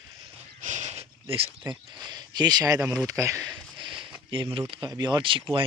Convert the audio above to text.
देख सकते हैं ये शायद अमरूद का है, ये अमरूद का। अभी और चीकू आए।